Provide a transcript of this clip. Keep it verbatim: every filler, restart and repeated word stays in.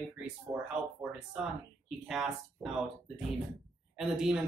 Increase for help for his son, he cast out the demon. And the demon